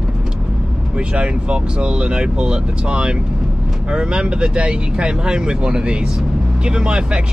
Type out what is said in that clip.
which owned Vauxhall and Opel at the time. I remember the day he came home with one of these. Given my affection